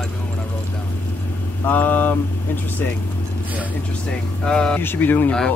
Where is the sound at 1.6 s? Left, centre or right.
Left.